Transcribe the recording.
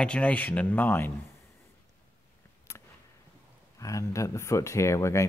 Imagination and mine. And at the foot here we're going